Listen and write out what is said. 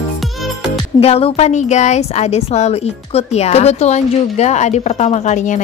Gak lupa nih guys, Ade selalu ikut ya. Kebetulan juga Ade pertama kalinya.